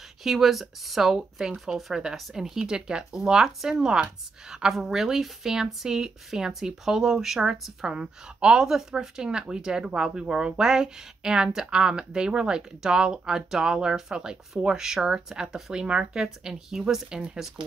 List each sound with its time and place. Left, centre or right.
0.2 s speech: centre
2.3 s speech: centre
7.8 s a woman's voice: right
16.1 s speech: centre